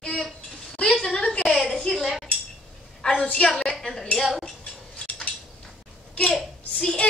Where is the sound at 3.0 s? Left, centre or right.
Centre.